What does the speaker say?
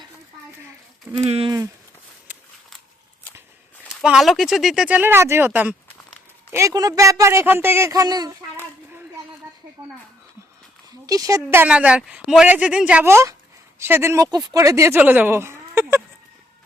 ভালো কিছু দিতে চাইলে রাজি হতাম। এই কোনো ব্যাপার, এখান থেকে এখানে কিসের দানাদার? মরে যেদিন যাব সেদিন মকুফ করে দিয়ে চলে যাব।